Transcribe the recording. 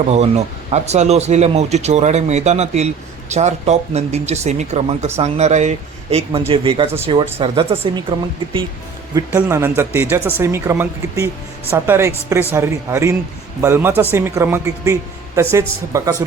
भावांनो, आज चालू असलेल्या मौजे चोराडे मैदानातील चार टॉप नंदींचे सेमी क्रमांक सांगणार आहे. एक म्हणजे वेगाचा शेवट सर्जाचा सेमी क्रमांक किती, विठ्ठल नानांचा तेजाचा सेमी क्रमांक किती, सातारा एक्सप्रेस हरिण बलमाचा सेमी क्रमांक किती, तसेच बकासूर.